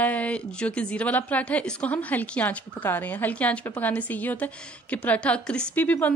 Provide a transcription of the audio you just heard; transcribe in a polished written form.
जो कि ज़ीरे वाला पराठा है, इसको हम हल्की आंच पे पका रहे हैं। हल्की आंच पे पकाने से ये होता है कि पराठा क्रिस्पी भी बन।